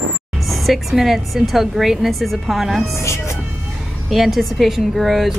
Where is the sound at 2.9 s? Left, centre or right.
Left.